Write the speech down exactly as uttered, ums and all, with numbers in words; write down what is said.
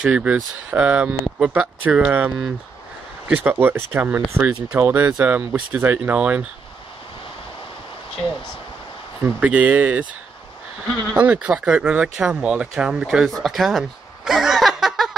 Tubers. Um, we're back to um, just about work this camera in the freezing cold. There's um, Whiskers eighty-nine. Cheers. Big ears. I'm gonna crack open another can while I can because I can.